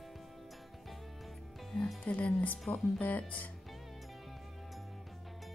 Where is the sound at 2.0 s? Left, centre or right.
Left.